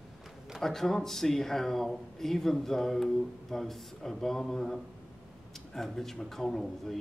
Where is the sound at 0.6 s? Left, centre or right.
Centre.